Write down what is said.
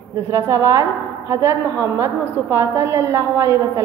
दूसरा सवाल, हज़रत मोहम्मद मुस्तफ़ा सल्लल्लाहु अलैहि वसल्लम।